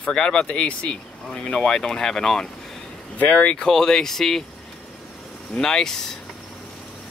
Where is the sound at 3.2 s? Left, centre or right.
Left.